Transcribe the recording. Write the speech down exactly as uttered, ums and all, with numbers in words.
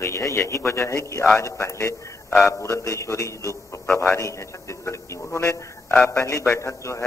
गई है। यही वजह है कि आज पहले पुरंदेश्वरी जो प्रभारी हैं छत्तीसगढ़ की, उन्होंने पहली बैठक जो है।